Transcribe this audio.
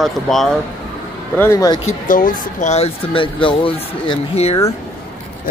At the bar. But anyway, I keep those supplies to make those in here.